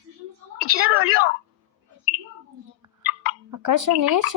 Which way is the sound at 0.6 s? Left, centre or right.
Right.